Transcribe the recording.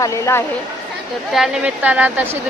आलेला आहे. तर त्यानिमित्तानं आता.